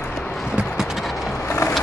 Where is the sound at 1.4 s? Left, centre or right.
Left.